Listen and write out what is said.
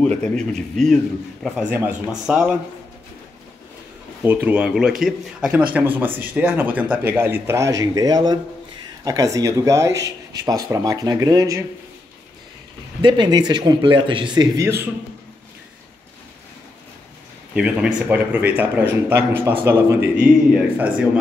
Até mesmo de vidro, para fazer mais uma sala. Outro ângulo aqui. Aqui nós temos uma cisterna, vou tentar pegar a litragem dela. A casinha do gás, espaço para máquina grande. Dependências completas de serviço. Eventualmente você pode aproveitar para juntar com o espaço da lavanderia e fazer uma